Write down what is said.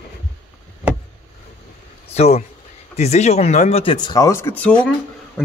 So, die Sicherung 9 wird jetzt rausgezogen. Und